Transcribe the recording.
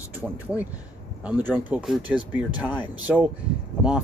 2020. I'm the Drunk Polkaroo, 'tis beer time. So I'm off.